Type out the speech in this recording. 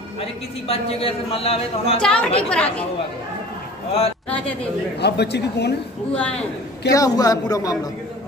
अरे किसी बच्चे को ऐसे मतलब है तो हमारे चावटी पर आके। और राजा देवी। आप बच्चे की कौन है? बुआ है। क्या हुआ है पूरा मामला?